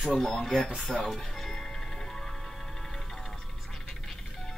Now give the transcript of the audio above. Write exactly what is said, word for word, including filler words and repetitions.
Long episode.